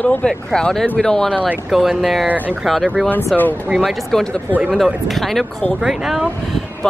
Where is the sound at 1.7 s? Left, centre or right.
Centre.